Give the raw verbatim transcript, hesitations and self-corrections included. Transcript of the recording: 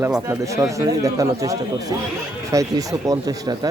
আপনাদের সরাসরি দেখানোর চেষ্টা করছি সাঁত্রিশশো পঞ্চাশ টাকা।